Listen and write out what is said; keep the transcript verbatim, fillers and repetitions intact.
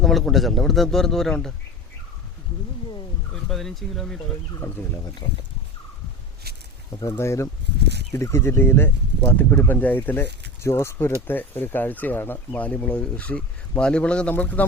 നമ്മൾ കൊണ്ടുചെല്ലണം. ഇവിടുന്ന് എന്തോരം ദൂരമുണ്ട്? ഒരു പതിനഞ്ച് കിലോമീറ്റർ. അഞ്ച് കിലോമീറ്റർ ഉണ്ട്. അപ്പോൾ എന്തായാലും ഇടുക്കി ജില്ലയിലെ വാത്തിക്കുടി പഞ്ചായത്തിലെ ജോസ്പുരത്തെ ഒരു കാഴ്ചയാണ് മാലിമുളക് കൃഷി. മാലിമുളക് നമ്മൾക്ക്.